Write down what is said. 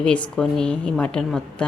వేసుకొని ఈ మటన్ మొత్తం.